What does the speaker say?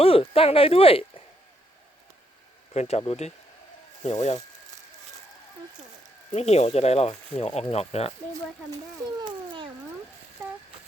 อตั้งได้ด้วย เพื่อนจับดูดิ เหี่ยวยัง ไม่เหี่ยวจะได้หรอเหี่ยวออกหยอกเนี่ย ใบบัวทำได้ที่หนึ่งแหนม